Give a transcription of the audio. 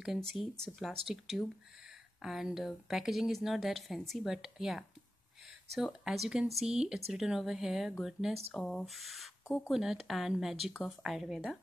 You can see it's a plastic tube and packaging is not that fancy, but yeah. So as you can see, it's written over here, goodness of coconut and magic of Ayurveda.